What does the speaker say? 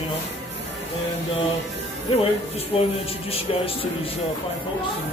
You know. And anyway, just wanted to introduce you guys to these fine folks. And